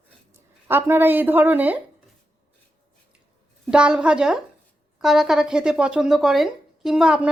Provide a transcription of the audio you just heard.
আপনারা এই ধরনের ডাল ভাজা কারা কারা খেতে পছন্দ করেন কিংবা আপনারা